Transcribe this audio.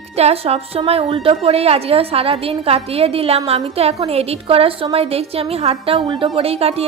সবসময় উল্টো পরেই আজকে সারাদিন কাটিয়ে দিলাম। আমি তো এখন এডিট করার সময় দেখছি আমি হাতটা উল্টো পরেই কাটিয়ে।